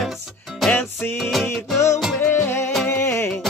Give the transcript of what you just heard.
And see the way.